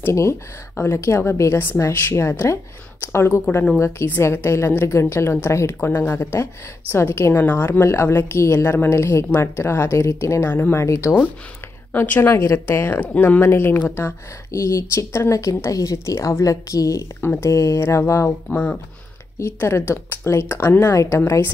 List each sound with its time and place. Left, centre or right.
0.0 s speech: left
14.5 s speech: left
17.2 s speech: left
18.5 s speech: left
19.3 s speech: left